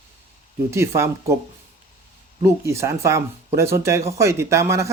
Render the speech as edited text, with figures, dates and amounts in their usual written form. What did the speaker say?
อยู่ที่ฟาร์มกบ ลูกอีสานฟาร์มผู้ใดสนใจก็ค่อยติดตามมานะครับ